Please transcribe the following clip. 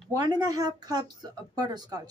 1.5 cups of butterscotch.